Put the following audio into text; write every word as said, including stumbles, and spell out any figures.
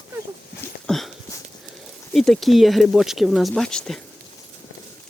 І такі є грибочки у нас, бачите?